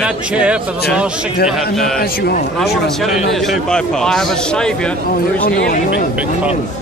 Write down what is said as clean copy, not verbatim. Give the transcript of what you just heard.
That chair for the last 6 months. As you are. But I want to tell you this. Two bypass. I have a Saviour who is healing me. Big cut.